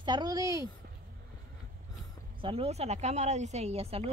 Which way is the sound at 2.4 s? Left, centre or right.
Right.